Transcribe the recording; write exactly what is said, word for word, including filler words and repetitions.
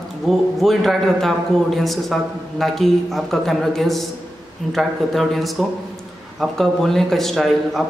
वो वो इंटरेक्ट करता है आपको ऑडियंस के साथ, ना कि आपका camera gauge interact करता है ऑडियंस को। आपका बोलने का स्टाइल, आप।